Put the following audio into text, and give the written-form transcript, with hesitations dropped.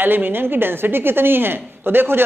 Aluminium की density कितनी है। तो देखो।